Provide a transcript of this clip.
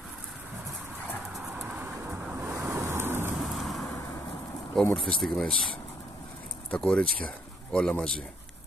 Όμορφες στιγμές. Τα κορίτσια όλα μαζί.